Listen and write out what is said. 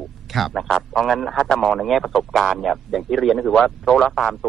ครับ นะครับเพราะงั้นถ้าจะมองในแง่ประสบการณ์เนี่ยอย่างที่เรียนก็คือว่าโซลาร์ฟาร์ม